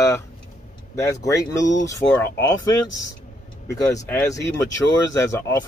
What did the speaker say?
That's great news for our offense, because as he matures as an